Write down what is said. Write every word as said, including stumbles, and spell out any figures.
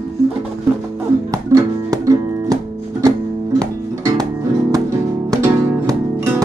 (no speech)